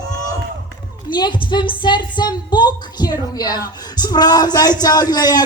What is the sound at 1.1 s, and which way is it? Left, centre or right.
Speech, centre.